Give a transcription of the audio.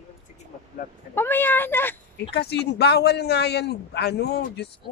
Sige, mag-vlog ka na. Mamaya na. Eh kasi bawal nga yan, ano, Diyos ko.